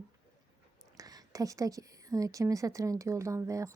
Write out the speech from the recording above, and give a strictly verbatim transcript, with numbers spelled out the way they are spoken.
Tək-tək kiminsə Trendyoldan və yaxud.